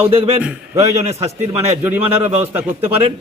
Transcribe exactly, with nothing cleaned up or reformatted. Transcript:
দেখবেন, প্রয়োজনে শাস্তির মানে জরিমানারও ব্যবস্থা করতে পারেন।